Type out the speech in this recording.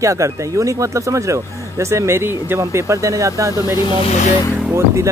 क्या करते हैं। यूनिक मतलब समझ रहे हो, जैसे मेरी जब हम पेपर देने जाते हैं तो मेरी मॉम मुझे वो तिलक।